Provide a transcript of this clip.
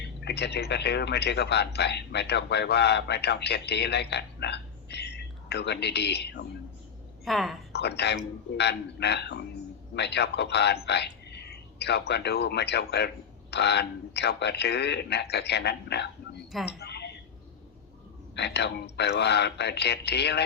ถ้าจะซื้อก็ซื้อไม่ซื้อก็ผ่านไป ไม่ต้องไปว่าไม่ต้องเสียดสีอะไรกันนะ ดูกันดีๆ ค่ะ คนไทยเหมือนกันนะไม่ชอบก็ผ่านไป ชอบก็ดูไม่ชอบก็ผ่าน ชอบก็ซื้อนะก็แค่นั้นนะ ค่ะ ไม่ต้องไปว่าไปเสียดสีอะไร